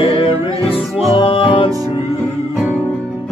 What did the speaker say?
There is one truth.